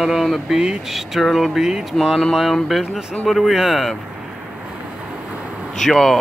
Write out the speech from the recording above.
Out on the beach, Turtle Beach, minding my own business, and what do we have? Jaws.